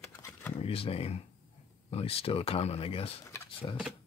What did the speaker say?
Can't read his name. Well, he's still a common, I guess, it says.